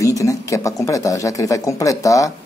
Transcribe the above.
20, né? Que é para completar, já que ele vai completar.